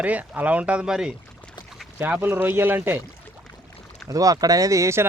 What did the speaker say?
మరి అలా ఉంటుంది మరి చేపలు రొయ్యలంటే. అదిగో అక్కడ అనేది వేసాను.